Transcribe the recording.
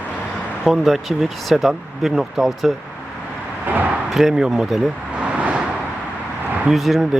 Honda Civic Sedan 1.6 Premium modeli. 125.